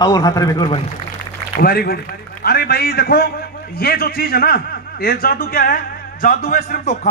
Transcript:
और हाथ रे भाई, वेरी गुड। अरे भाई देखो, ये जो चीज है ना, ये जादू क्या है? जादू है सिर्फ धोखा।